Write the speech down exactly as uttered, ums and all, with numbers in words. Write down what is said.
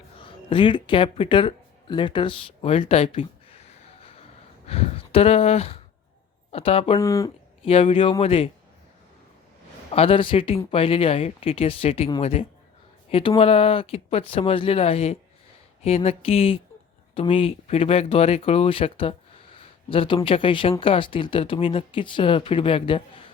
Read capital letters while typing. तर आता आपण या व्हिडिओमध्ये अदर सेटिंग पाहिलेली आहे T T S सेटिंगमध्ये. हे तुम्हाला कितपत समजलेलं आहे हे नक्की तुम्ही फीडबॅकद्वारे कळवू शकता. जर तुमच्या काही शंका असतील तर तुम्ही नक्कीच फीडबॅक द्या.